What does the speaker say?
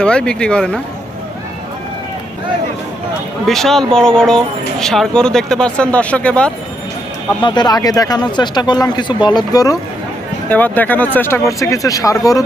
ভাই বিক্রি করে না। বিশাল বড় বড় ষাঁড় গরু দেখতে পাচ্ছেন দর্শক। এবার আপনাদের আগে দেখানোর চেষ্টা করলাম কিছু বলদ গরু, এবার দেখানোর চেষ্টা করছি কিছু ষাঁড় গরু।